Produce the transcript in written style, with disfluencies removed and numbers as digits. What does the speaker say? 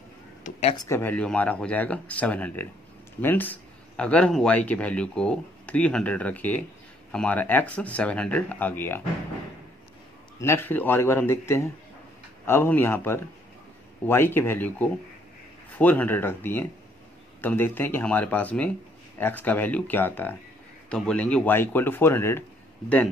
तो x का value हमारा हो जाएगा 700। मीन्स अगर हम y के वैल्यू को 300 रखें, हमारा x 700 आ गया। नेक्स्ट फिर और एक बार हम देखते हैं। अब हम यहाँ पर y के वैल्यू को 400 रख दिए तो हम देखते हैं कि हमारे पास में x का वैल्यू क्या आता है। तो हम बोलेंगे y equal to 400, then।